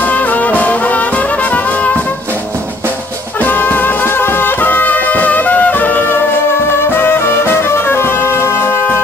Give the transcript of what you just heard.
(no speech)